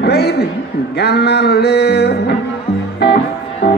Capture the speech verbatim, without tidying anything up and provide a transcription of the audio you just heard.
Baby, got a lot of love.